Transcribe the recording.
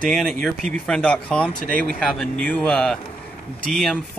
Dan at yourpbfriend.com. Today we have a new DM4